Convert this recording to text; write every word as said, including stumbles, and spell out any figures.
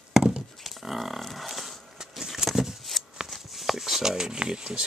Uh, I was excited to get this.